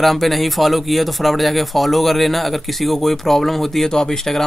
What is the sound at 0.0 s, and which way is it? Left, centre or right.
Speech, centre.